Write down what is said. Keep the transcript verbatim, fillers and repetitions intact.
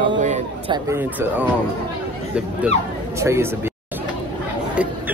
Go ahead and tap into um the the Trey is a bitch.